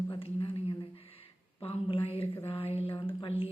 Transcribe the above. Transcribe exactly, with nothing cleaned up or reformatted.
பார்த்தீங்கன்னா நீங்கள் அந்த பாம்புலாம் இருக்குதா, இல்லை வந்து பல்லி.